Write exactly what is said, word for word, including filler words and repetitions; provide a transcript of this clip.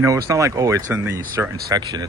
You know, it's not like, oh, it's in the certain section.